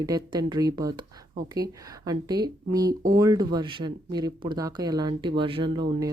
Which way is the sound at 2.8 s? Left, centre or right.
Right.